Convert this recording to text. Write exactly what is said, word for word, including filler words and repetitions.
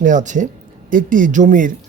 আছে, একটি জমির।